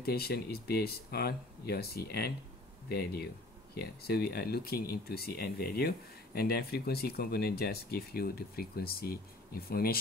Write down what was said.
Is based on your CN value here. So we are looking into CN value, and then frequency component just give you the frequency information.